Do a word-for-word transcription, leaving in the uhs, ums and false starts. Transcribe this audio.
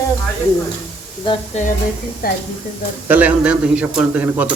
দশ টাকা দিয়েছি, চার পিসে দশ। তাহলে এখন দেখেন তো, হিসাব করেন তো এখানে কত।